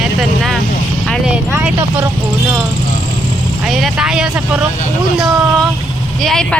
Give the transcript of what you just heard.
Ito na. Alin? Ah, ito Purok Uno. Ayun na tayo sa Purok Uno. Di ay.